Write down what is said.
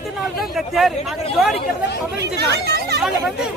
10 நாள் தான் இந்த தேர். நாங்கள் ஜோடிக்கிறத 15 நாள். நாங்கள் வந்து.